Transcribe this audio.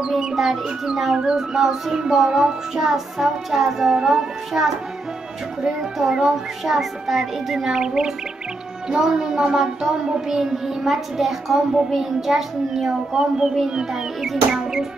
Бубин дар иди Наврӯз. Мавсим борон хуш аст, савти ҳазорон хуш аст, чукрию торон хуш аст дар иди Наврӯз. Нону намакдон бубин, ҳиммати деҳқон бубин, ҷашни ниёгон бубин дар иди Наврӯз.